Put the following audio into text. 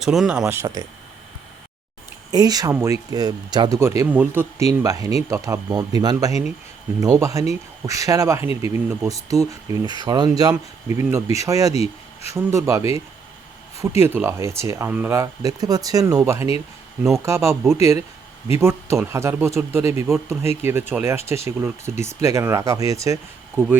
চলুন আমার সাথে। এই সামরিক জাদুঘরে মূলত তিন বাহিনী তথা বিমান বাহিনী, নৌবাহিনী ও সেনাবাহিনীর বিভিন্ন বস্তু, বিভিন্ন সরঞ্জাম, বিভিন্ন বিষয়াদি সুন্দরভাবে ফুটিয়ে তোলা হয়েছে। আপনারা দেখতে পাচ্ছেন নৌবাহিনীর নৌকা বা বোটের বিবর্তন, হাজার বছর ধরে বিবর্তন হয়ে কীভাবে চলে আসছে সেগুলোর কিছু ডিসপ্লে এখানে রাখা হয়েছে। খুবই।